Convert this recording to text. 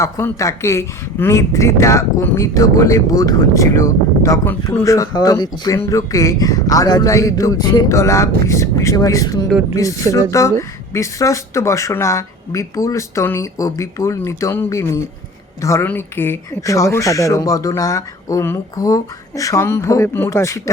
তখন তাকে নিদ্রিতা ও মৃত বলে বোধ হচ্ছিল। তখন পুরুষোত্তম উপেন্দ্রকে আলুলায়িত কুন্তলা, বিশ্রস্ত বসনা, বিপুল স্তনী ও বিপুল নিতম্বিনী ধরণীকে সহস্র বদনা ও মুখ সম্ভোগ মূর্ছিতা।